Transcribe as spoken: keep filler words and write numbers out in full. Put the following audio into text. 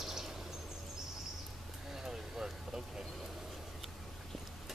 I don't know how they work, but okay.